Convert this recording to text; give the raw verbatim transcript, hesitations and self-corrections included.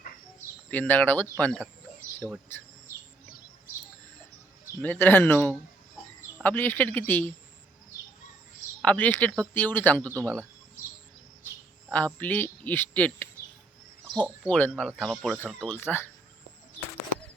तीन दगडावरच पान टाकतं शेवटचं. मित्रांनो, आपली इस्टेट किती? आपली इस्टेट फक्त एवढी सांगतो तुम्हाला. आपली इस्टेट हो पोळण मला थांबा, पोळ सरतोलचा.